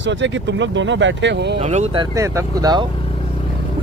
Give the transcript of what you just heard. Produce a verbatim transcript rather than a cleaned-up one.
सोचे कि तुम लोग दोनों बैठे हो। हम लोग उतरते हैं तब कुदाओ।